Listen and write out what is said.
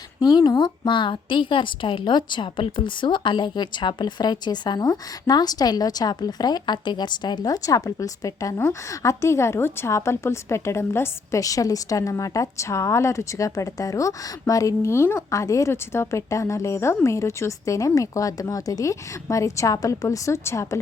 నేను మా అత్తయ్య గారి స్టైల్లో చేపల పులుసు అలాగే చేపల ఫ్రై చేశాను. నా స్టైల్లో చేపల ఫ్రై, అత్తయ్య గారి స్టైల్లో చేపల పులుసు పెట్టాను. అత్తయ్య గారు చేపల పులుసు పెట్టడంలో స్పెషలిస్ట్ అన్నమాట. చాలా రుచిగా పెడతారు. మరి నేను అదే రుచితో పెట్టానో లేదో మీరు చూస్తేనే మీకు అర్థమవుతుంది. మరి చేపల పులుసు, చేపల